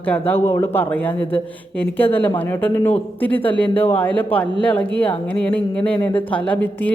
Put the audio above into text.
അതാവും അവൾ പറയാഞ്ഞത്. എനിക്കതല്ല, മനുവേട്ടൻ എന്നെ ഒത്തിരി തല്ലി, എന്റെ വായിലെ പല്ലിളകി, അങ്ങനെയാണ് ഇങ്ങനെയാണ്, എന്റെ തല ഭിത്തിയിൽ.